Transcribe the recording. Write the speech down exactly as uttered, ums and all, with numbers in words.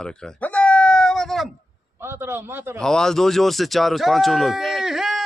रखा है। वंदे मातरम। मातरम मातरम। आवाज दो जोर से, चार पांचों लोग।